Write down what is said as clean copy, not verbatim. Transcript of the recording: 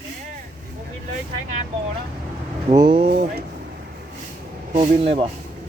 โควิดเลยใช้งานบ่อเนาะ โอ้ โฟวินเลยบ่?